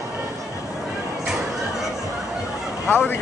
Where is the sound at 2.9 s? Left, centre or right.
Left.